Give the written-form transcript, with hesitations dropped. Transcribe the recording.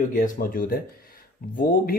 Gas मौजूद है वो भी।